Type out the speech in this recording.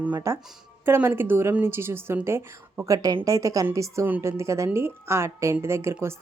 అనమాట. ఇక్కడ మనకి దూరం నుంచి చూస్తుంటే ఒక టెంట్ అయితే కనిపిస్తూ ఉంటుంది కదండి. ఆ టెంట్ దగ్గరకు వస్తే.